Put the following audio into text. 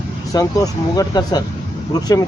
Santosh मुगटकर sir, Vrukshamitra.